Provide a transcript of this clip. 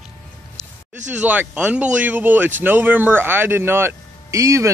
This is like unbelievable. It's November. I did not even